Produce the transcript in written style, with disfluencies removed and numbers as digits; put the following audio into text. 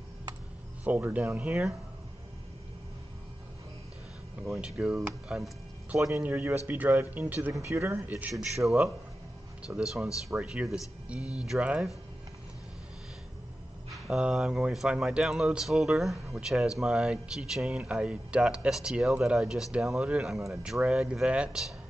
Folder down here. I'm going to go, I'm plug in your USB drive into the computer. It should show up. So this one's right here, this E drive. I'm going to find my downloads folder, which has my keychain .stl that I just downloaded. I'm going to drag that.